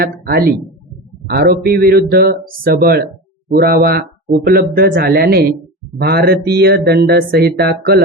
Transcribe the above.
आली. आरोपीविरुद्ध सबळ पुरावा उपलब्ध झाल्याने भारतीय दंडसंहिता कलम.